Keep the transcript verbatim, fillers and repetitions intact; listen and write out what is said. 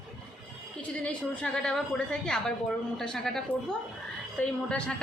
কিছুদিন এই সরু শাঁখাটা আবার পরে থাকি, আবার বড় মোটা শাঁখাটা পরবো। তো এই মোটা শাঁখা।